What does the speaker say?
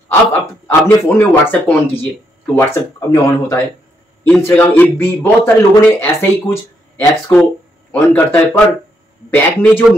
आप अपने फोन में व्हाट्सएप को ऑन कीजिए तो व्हाट्सएप अपने ऑन होता है, इंस्टाग्राम, FB, बहुत सारे लोगों ने ऐसे ही कुछ ऐप्स को ऑन करता है, पर बैक में जो